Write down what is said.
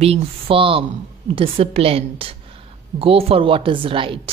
Being firm, disciplined, go for what is right.